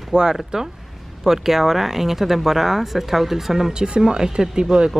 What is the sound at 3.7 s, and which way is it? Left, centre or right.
Speech, right.